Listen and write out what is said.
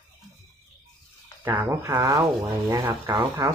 กากมะพร้าวอะไรเงี้ยครับกากมะพร้าว